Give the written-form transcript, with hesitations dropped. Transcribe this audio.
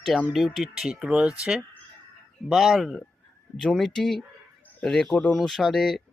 Stamp duty ঠিক রয়েছে বা জমিটি রেকর্ড অনুসারে।